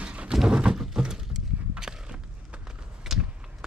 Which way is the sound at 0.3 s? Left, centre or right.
Centre.